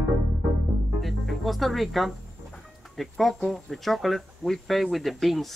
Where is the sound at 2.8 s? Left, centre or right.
Centre.